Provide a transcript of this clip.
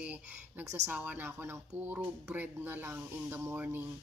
Nagsasawa na ako ng puro bread na lang in the morning.